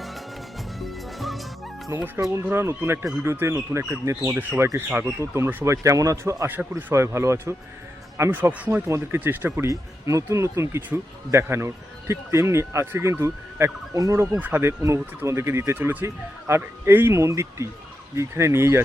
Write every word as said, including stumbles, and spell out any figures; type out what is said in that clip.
নমস্কার বন্ধুরা, নতুন একটা ভিডিওতে নতুন একটা দিনে তোমাদের সবাইকে স্বাগত। তোমরা সবাই কেমন আছো? আশা করি সবাই ভালো আছো। আমি সবসময় তোমাদেরকে চেষ্টা করি নতুন নতুন কিছু দেখানোর, ঠিক তেমনি আজকে কিন্তু এক অন্যরকম স্বাদের অনুভূতি তোমাদেরকে দিতে চলেছি। আর এই মন্দিরটি যেখানে নিয়ে যাচ্ছি।